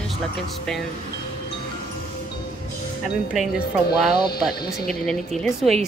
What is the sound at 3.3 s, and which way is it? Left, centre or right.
Speech, centre.